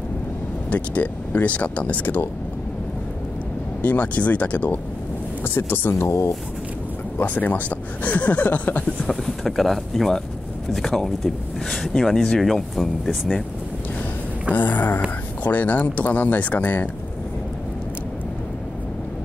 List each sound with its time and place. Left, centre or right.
0.7 s speech: left
3.8 s speech: left
5.4 s speech: left
5.9 s speech: left
7.2 s speech: left
9.1 s speech: centre
14.5 s speech: left